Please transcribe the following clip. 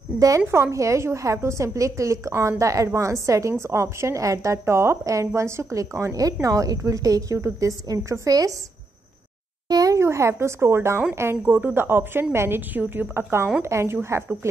Then from here you have to simply click on the advanced settings option at the top, and once you click on it, now it will take you to this interface. Here you have to scroll down and go to the option manage YouTube account, and you have to click